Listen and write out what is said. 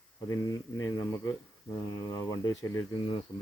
അതിനെ നമുക്ക് വണ്ട് ശല്യത്തിൽ നിന്ന്.